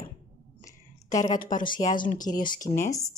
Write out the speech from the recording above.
Τα έργα του παρουσιάζουν κυρίως σκηνές.